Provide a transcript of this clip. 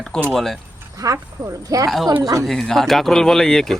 কোল বলে। ঘাট খোল, ঘ্যাট খোল না। কাঁকরোল বলে ইয়েকে।